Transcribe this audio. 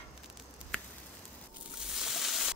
(no speech)